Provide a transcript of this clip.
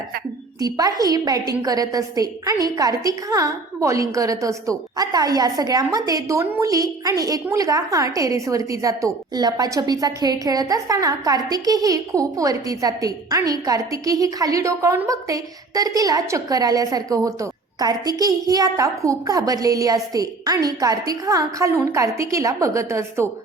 दीपा ही batting करत असते आणि कार्तिक हा बॉलिंग करत असतो. आता या सगळ्यामध्ये दोन मुली आणि एक मुलगा हा टेरेसवरती जातो. लपाछपीचा खेळ खेळत असताना कार्तिकी ही खूप वरती जाते आणि कार्तिकी ही खाली डोकावून बघते तर तिला चक्कर आल्यासारखं होतं. कार्तिकी ही आता खूप घाबरलेली असते आणि कार्तिक हा खालून कार्तिकीला बघत असतो.